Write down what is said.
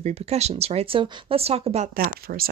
Repercussions, right? So let's talk about that for a second.